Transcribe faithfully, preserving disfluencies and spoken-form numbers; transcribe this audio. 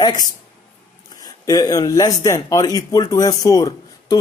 x less than or equal to है four. तो।